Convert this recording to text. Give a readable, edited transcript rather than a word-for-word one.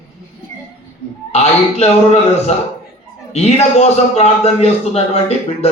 ఆ ఇంట్లో ఎవరున్నా తెలుసా? ఈయన కోసం ప్రార్థన చేస్తున్నటువంటి బిడ్డ.